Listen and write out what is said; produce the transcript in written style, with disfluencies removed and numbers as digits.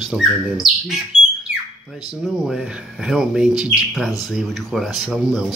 Estão vendo aí nos vídeos, mas não é realmente de prazer ou de coração, não.